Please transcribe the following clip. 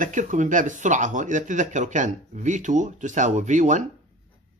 أذكركم من باب السرعة هون، إذا بتتذكروا كان V2 تساوي V1.